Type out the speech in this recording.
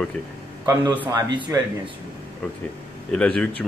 Ok. Comme nos sons habituels, bien sûr. Ok. Et là, j'ai vu que tu